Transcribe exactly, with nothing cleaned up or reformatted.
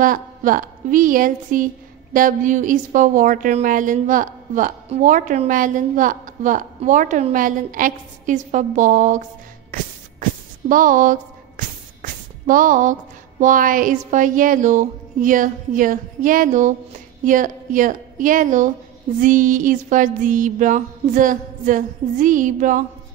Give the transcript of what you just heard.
V, V, V L C. W is for watermelon, W, W, watermelon, W, W, watermelon. X is for box, X, X, box, X, X, box. Y is for yellow, Y, Y, yellow, Y, Y, yellow. Z is for zebra, Z, Z, zebra.